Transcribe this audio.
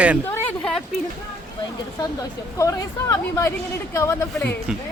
Happy, ഭയങ്കര സന്തോഷം. കൊറേ സ്വാമിമാരിങ്ങനെ എടുക്കാൻ വന്നപ്പോഴേ.